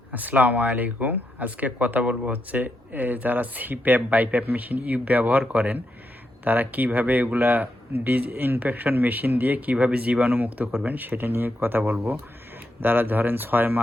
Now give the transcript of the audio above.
আসসালামু আলাইকুম। আজকে কথা বলবো হচ্ছে যারা CPAP BiPAP machine ব্যবহার করেন তারা কিভাবে এগুলা ডিসইনফেকশন মেশিন দিয়ে কিভাবে জীবাণুমুক্ত করবেন সেটা নিয়ে কথা বলবো। যারা ধরেন 6 মাস।